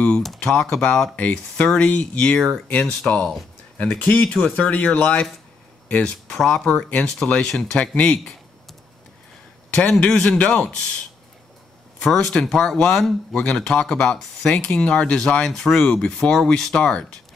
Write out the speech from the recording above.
Talk about a 30-year install. And the key to a 30-year life is proper installation technique. 10 do's and don'ts. First, in part one, we're going to talk about thinking our design through before we start.